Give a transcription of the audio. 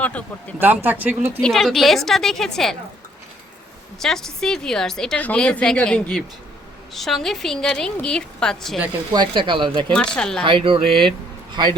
Auto করতে। দাম থাকছে এগুলো তিন এটার হাজার টাকা। গ্লেজটা দেখেছেন? Just see viewers, এটার সঙ্গে গ্লেজ দেখেন। Fingering gift. সঙ্গে ফিঙ্গারিং গিফট পাচ্ছে। দেখেন, কয়েকটা কালার দেখেন। মাশাআল্লাহ। Hydro red, hydro.